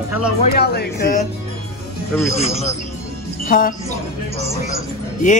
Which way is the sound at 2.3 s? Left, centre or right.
Centre.